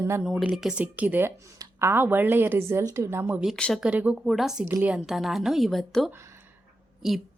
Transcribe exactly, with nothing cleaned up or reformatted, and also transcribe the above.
ನೋಡಲಿಕ್ಕೆ ಸಿಕ್ಕಿದೆ. ಆ ಒಳ್ಳೆಯ ರಿಸಲ್ಟ್ ನಮ್ಮ ವೀಕ್ಷಕರಿಗೂ ಕೂಡ ಸಿಗಲಿ ಅಂತ ನಾನು ಇವತ್ತು ಈ.